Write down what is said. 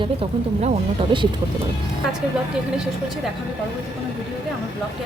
যাবে, তখন তোমরা অন্য টবে শিফট করতে পারো। আজকের ব্লগটি এখানে শেষ করছি, দেখা হবে পরবর্তী কোনো ভিডিওতে। আমার ব্লগটি।